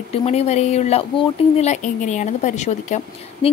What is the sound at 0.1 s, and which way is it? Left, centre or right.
Speech, left.